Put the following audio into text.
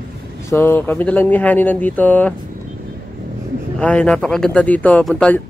So, kami na lang ni Hani nandito. Ay, napakaganda dito. Punta,